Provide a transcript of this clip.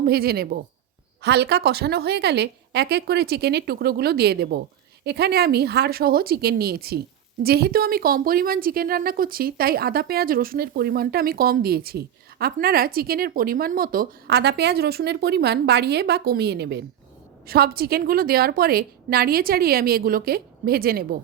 ভেজে নেব। হালকা কষানো হয়ে গেলে এক এক করে চিকেনের টুকরোগুলো দিয়ে দেব। এখানে আমি হাড়সহ চিকেন নিয়েছি। যেহেতু আমি কম পরিমাণ চিকেন রান্না করছি, তাই আদা পেঁয়াজ রসুনের পরিমাণটা আমি কম দিয়েছি। আপনারা চিকেনের পরিমাণ মতো আদা পেঁয়াজ রসুনের পরিমাণ বাড়িয়ে বা কমিয়ে নেবেন। সব চিকেনগুলো দেওয়ার পরে নাড়িয়ে চাড়িয়ে আমি এগুলোকে ভেজে নেব।